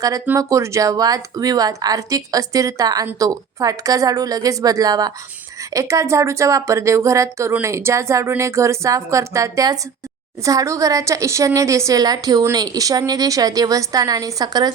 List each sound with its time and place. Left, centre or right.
0.3 s a woman's voice: right
5.7 s a woman's voice: right